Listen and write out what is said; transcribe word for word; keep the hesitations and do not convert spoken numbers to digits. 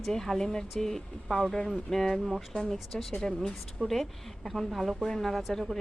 যে হালিমের যে পাউডার মশলা মিক্সটা সেটা মিক্সড করে এখন ভালো করে নাড়াচাড়া করে।